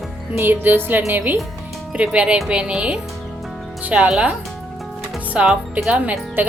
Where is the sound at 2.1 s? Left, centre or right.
Centre.